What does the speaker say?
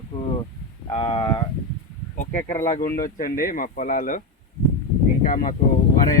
ఒక ఎకరలాగా ఉండొచ్చండి మా పొలాలు. ఇంకా మాకు వరి.